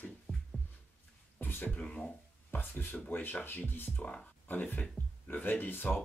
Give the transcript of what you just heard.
Tout simplement parce que ce bois est chargé d'histoire. En effet, le 20 décembre